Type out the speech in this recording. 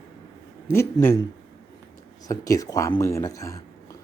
นิดหนึ่ง สังเกตขวามือนะคะ